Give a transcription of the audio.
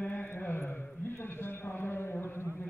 Villeneuve, pardon, on retrouve.